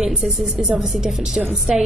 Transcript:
Audiences is obviously different to do it on stage.